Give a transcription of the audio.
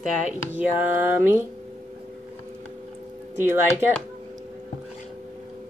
That yummy? Do you like it?